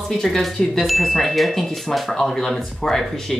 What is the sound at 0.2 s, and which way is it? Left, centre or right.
Speech, centre.